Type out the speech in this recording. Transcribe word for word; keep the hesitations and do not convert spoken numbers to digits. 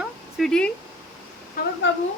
स्वीटी, हा बघ बाबू.